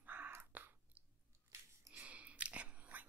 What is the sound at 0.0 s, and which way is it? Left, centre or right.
Chewing, right.